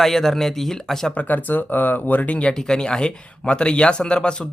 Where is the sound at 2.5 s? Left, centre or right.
Centre.